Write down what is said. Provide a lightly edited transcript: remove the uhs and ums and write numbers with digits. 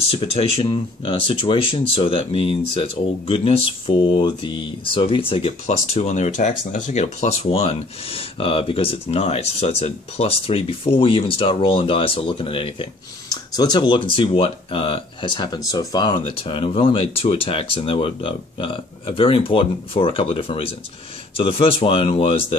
Precipitation situation, so that means that's all goodness for the Soviets. They get +2 on their attacks, and they also get a +1 because it's night. So it's a +3 before we even start rolling dice or looking at anything. So let's have a look and see what has happened so far on the turn. We've only made 2 attacks, and they were very important for a couple of different reasons. So the first one was